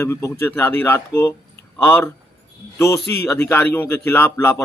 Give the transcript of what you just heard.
भी पहुंचे थे आधी रात को और दोषी अधिकारियों के खिलाफ।